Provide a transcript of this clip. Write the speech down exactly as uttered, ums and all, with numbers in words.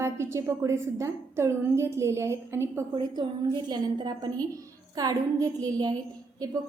बाकीचे पकोडेसुद्धा तळून घेतलेले आहेत आणि पकोडे तळून घेतल्यानंतर आपण हे काढून घेतलेले आहेत. हे पकोडे.